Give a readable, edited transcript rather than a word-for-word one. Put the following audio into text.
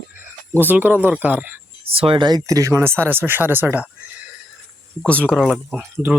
গোসল করা দরকার। 6:31 মানে 6:30, 6:30 গোসল করা লাগবো দ্রুত।